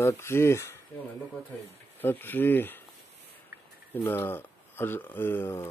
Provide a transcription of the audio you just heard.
Achi, achi, ina.